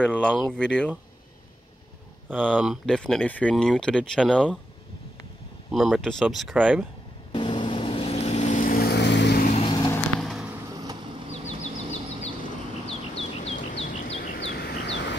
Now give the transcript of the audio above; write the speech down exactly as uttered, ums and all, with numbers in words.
Long video. Um, definitely if you're new to the channel, remember to subscribe.